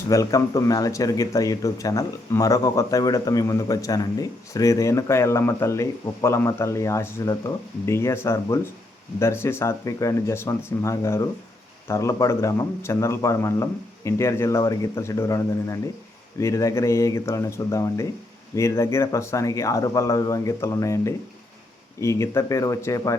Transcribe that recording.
Welcome to Mellacheruvu Gittala YouTube channel. మరొక కొత్త వీడియోతో మీ ముందుకు వచ్చానండి. శ్రీ రేణుక ఎల్లమ్మ తల్లి, ఉప్పలమ్మ తల్లి ఆశీస్సులతో DSR bulls Darsi Satvik and Jaswanth సింహ గారు, తర్లపాడు గ్రామం, చందర్లపాడు మండలం, ఎన్టీఆర్ జిల్లా వారి గిత్తల షెడ్యూల్ రావడం జరిగిందండి. వీరి దగ్గర ఏ ఏ గిత్తలు ఉన్నాయో చూద్దామండి. వీరి దగ్గర ప్రస్తుతానికి 6 పళ్ళ విభాగం గిత్తలు ఉన్నాయండి. ఈ గిత్త పేరు వచ్చేపాటి.